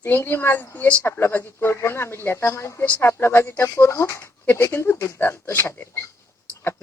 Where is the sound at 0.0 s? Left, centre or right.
Left.